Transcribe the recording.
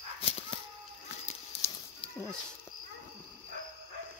Yes.